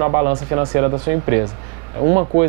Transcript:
Na balança financeira da sua empresa. Uma coisa